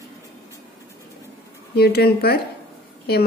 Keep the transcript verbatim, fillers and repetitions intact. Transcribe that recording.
Newton per.